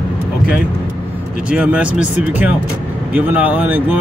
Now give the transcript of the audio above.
Okay? The GMS Mississippi Camp, giving our honor and glory.